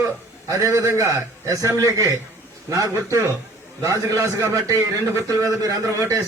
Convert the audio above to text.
అదేవిధంగా అసెంబ్లీకి నా గుర్తు గాజు గ్లాసు కాబట్టి ఈ రెండు గుర్తుల మీద మీరు అందరూ ఓటేసి.